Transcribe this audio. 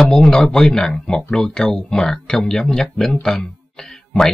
Nó muốn nói với nàng một đôi câu mà không dám nhắc đến tên. Mãi.